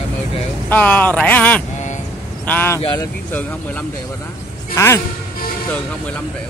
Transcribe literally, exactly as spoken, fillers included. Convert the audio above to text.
mười triệu. À, rẻ ha. À, à. Giờ lên kiến tường không mười lăm triệu rồi đó. Hả? Kiến tường không mười lăm triệu.